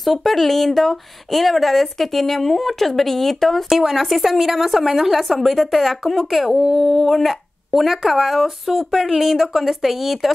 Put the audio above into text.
Súper lindo y la verdad es que tiene muchos brillitos. Y bueno, así se mira más o menos la sombrita, te da como que un acabado súper lindo con destellitos.